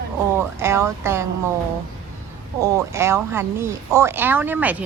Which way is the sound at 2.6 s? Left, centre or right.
Centre.